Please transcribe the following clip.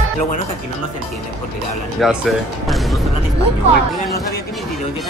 Lo bueno es que aquí no nos entienden porque hablan. Ya sé. Algunos hablan español. Mira, no sabía que mis videos llegan.